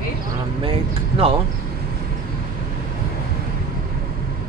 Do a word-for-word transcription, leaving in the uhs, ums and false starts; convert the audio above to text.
Uh, make no.